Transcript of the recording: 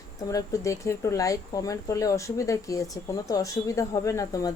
তোমরা একটু দেখে একটু লাইক কমেন্ট করলে অসুবিধা কী আছে? কোনো তো অসুবিধা হবে না তোমাদের।